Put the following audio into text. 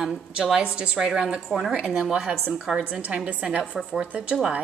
July's just right around the corner, and then we'll have some cards in time to send out for 4th of July.